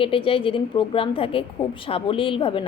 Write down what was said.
কেটে যায়। যেদিন প্রোগ্রাম থাকে খুব সাবলীলভাবে।